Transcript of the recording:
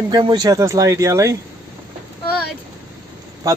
کَمہِ موٗجوٗب چھِ یَتھ اَسہِ لایٹ یَلَے؟ ٲدۍ۔